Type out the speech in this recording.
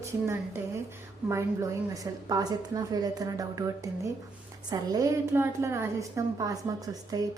వచ్చిందంటే mind blowing అసలు. Pass అవుతున్నా ఫెయిల్ అవుతున్నా డౌట్ కొట్టింది. సర్లే ఎట్లా అట్లా రాసేసినాం, పాస్ మార్క్స్ వస్తాయి.